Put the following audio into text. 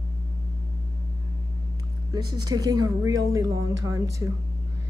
This is taking a really long time to.